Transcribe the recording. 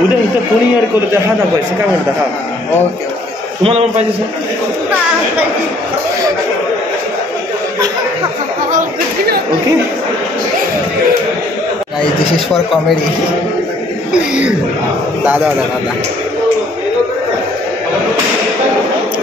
उद्या इथं कोणी अडकवलं तर हा दाखवायचं, काय म्हणता हा? Okay okay. तुम्हाला पण पाहिजे sir? Okay. This is for comedy. दादा होता दादा.